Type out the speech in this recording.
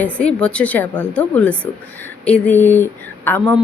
బొచ్చ చేపలతో పులుసు. ఇది అమ్మమ్మ.